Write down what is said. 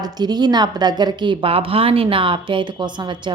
తిరిగి నా దగ్గరికి బాబాని నా ఆప్యాయత కోసం వచ్చావు.